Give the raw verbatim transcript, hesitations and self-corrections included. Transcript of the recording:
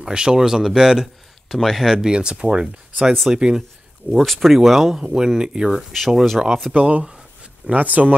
My shoulders on the bed to my head being supported. Side sleeping works pretty well when your shoulders are off the pillow. Not so much.